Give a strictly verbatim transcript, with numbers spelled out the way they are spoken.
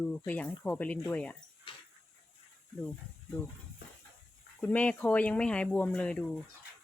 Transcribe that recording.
ดูเคยอยากให้พ่อไปเล่นด้วยอ่ะ ดูดู คุณแม่คอยังไม่หายบวมเลยดู